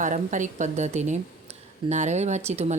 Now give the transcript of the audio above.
पारंपरिक पद्धतीने नारळी भातची तुम्हाला.